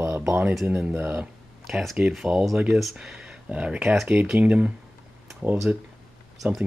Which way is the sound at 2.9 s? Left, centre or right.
Centre.